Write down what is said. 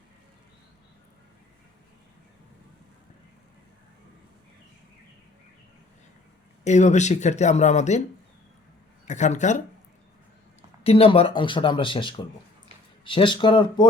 এইভাবে শিক্ষার্থী আমরা আমাদের এখানকার 3 নম্বর অংশটা আমরা শেষ করব। শেষ করার পর।